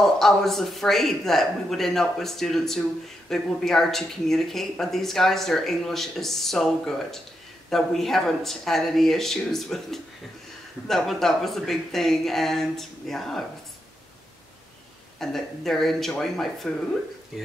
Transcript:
I was afraid that we would end up with students who it would be hard to communicate, but these guys, their English is so good that we haven't had any issues with that. That was a big thing, and yeah, and they're enjoying my food.